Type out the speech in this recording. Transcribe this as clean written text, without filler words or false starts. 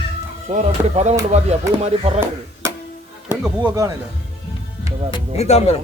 சோறு அப்படி பதம் கொண்டு பாத்தியா, பூ மாதிரி பறக்குது. எங்க பூவை காணல? இதுதான்.